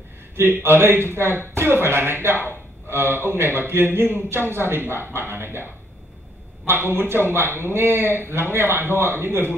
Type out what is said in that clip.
Thì ở đây chúng ta chưa phải là lãnh đạo ông này bà kia, nhưng trong gia đình bạn, bạn là lãnh đạo. Bạn có muốn chồng bạn lắng nghe bạn không ạ? Những người phụ